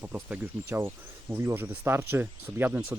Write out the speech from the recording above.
Po prostu jak już mi ciało mówiło, że wystarczy, sobie jadłem.